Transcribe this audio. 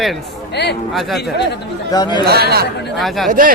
আচ্ছা আচ্ছা আচ্ছা।